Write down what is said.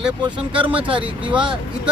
पोषण कर्मचारी किंवा इतर.